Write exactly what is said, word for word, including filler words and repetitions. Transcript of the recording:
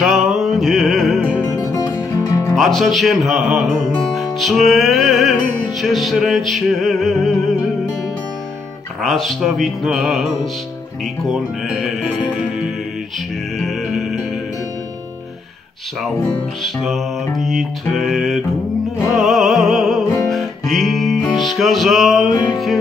Bacat će nam cveće sreće, rastavit nas niko neće. Zaustavite Dunav i skazaljke.